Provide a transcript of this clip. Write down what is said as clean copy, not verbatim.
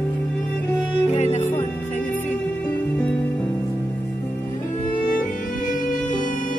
כן, נכון, חיים יפים.